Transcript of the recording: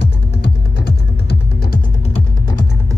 (no speech)